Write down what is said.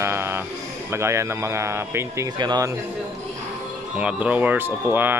Lagayan ng mga paintings ganon. Mga drawers, upuan.